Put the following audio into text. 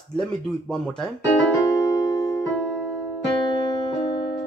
Let me do it one more time.